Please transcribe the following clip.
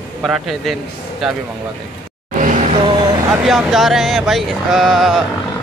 पराठे then चाय भी मंगवाते हैं। तो अभी हम जा रहे हैं भाई।